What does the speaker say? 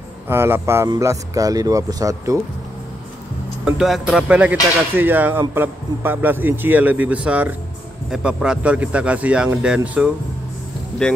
18 kali 21. Untuk ekstra pelek kita kasih yang 14 inci yang lebih besar. Evaporator kita kasih yang Denso.